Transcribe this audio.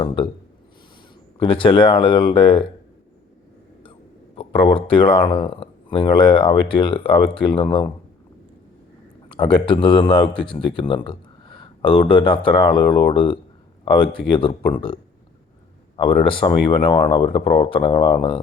ഉണ്ട്. പിന്നെ ചില ആളുകളുടെ പ്രവൃത്തികളാണ് നിങ്ങളെ ആ വ്യക്തിയിൽ നിന്നും അകറ്റുന്നതെന്ന് ആ വ്യക്തി ചിന്തിക്കുന്നുണ്ട്. അതുകൊണ്ട് തന്നെ അത്തരം ആളുകളോട് ആ വ്യക്തിക്ക് എതിർപ്പുണ്ട്. അവരുടെ സമീപനമാണ്, അവരുടെ പ്രവർത്തനങ്ങളാണ്.